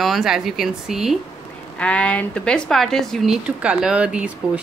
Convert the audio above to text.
As you can see. And the best part is you need to color these.